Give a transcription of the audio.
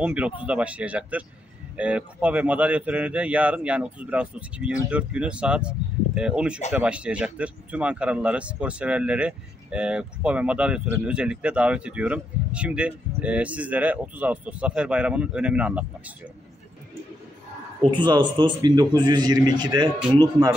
11.30'da başlayacaktır. Kupa ve madalya töreni de yarın, yani 31 Ağustos 2024 günü saat 13.00'de başlayacaktır. Tüm Ankaralıları, spor severleri kupa ve madalya törenine özellikle davet ediyorum. Şimdi sizlere 30 Ağustos Zafer Bayramı'nın önemini anlatmak istiyorum. 30 Ağustos 1922'de Dumlupınar